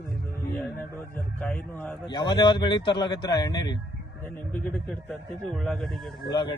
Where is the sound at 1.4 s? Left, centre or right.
Centre.